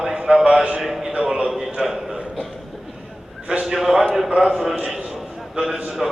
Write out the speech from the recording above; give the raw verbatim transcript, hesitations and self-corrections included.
Na bazie ideologii gender. Kwestionowanie praw rodziców do decydowania.